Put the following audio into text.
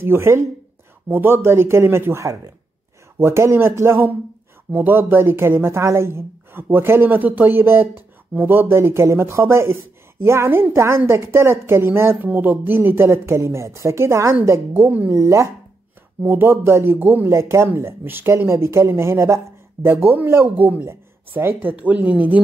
يحل مضادة لكلمة يحرم، وكلمة لهم مضادة لكلمة عليهم، وكلمة الطيبات مضادة لكلمة خبائث. يعني انت عندك ثلاث كلمات مضادين لثلاث كلمات، فكده عندك جملة مضادة لجملة كاملة، مش كلمة بكلمة هنا بقى، ده جملة وجملة. ساعتها تقول لي ان دي.